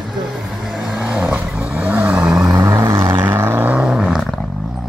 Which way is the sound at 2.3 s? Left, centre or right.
Right.